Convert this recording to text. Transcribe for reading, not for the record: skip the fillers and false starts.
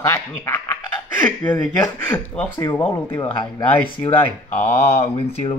Hành. Ghê gì chứ, bóc siêu bóc luôn team bạo hành. Đây siêu đây, nguyên siêu luôn.